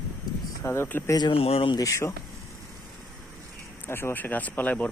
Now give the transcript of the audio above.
ছাদে উঠলে পেয়ে যাবেন মনোরম দৃশ্য, আশেপাশে গাছপালায়।